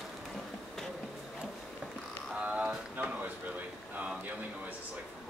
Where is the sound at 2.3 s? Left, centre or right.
Centre.